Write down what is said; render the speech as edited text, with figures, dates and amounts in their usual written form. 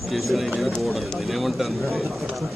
చేసిన నీళ్ళు పోవడం లేదు. నేనేమంటానంటే.